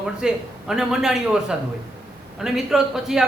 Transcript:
મળશે અને મંડાણીયો વરસાદ હોય. અને મિત્રો, પછી.